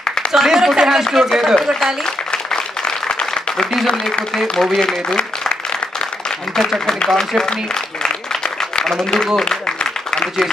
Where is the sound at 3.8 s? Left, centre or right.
Centre.